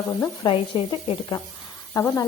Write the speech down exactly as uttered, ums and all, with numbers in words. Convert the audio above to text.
ഒന്ന് ഫ്രൈ ചെയ്ത് എടുക്കാം. അപ്പോൾ നല്ല